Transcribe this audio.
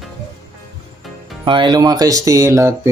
Hello mga ka-ST, lahat.